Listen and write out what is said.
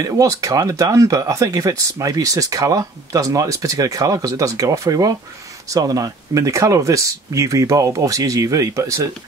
It was kind of done, but I think if it's maybe it's this colour, doesn't like this particular colour because it doesn't go off very well. So I don't know. I mean, the colour of this UV bulb obviously is UV, but it's a